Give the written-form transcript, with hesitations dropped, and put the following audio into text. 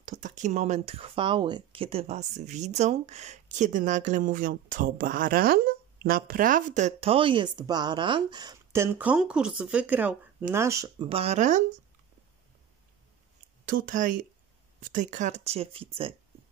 To taki moment chwały, kiedy was widzą, kiedy nagle mówią: to baran? Naprawdę to jest baran? Ten konkurs wygrał nasz baran? Tutaj w tej karcie widzę.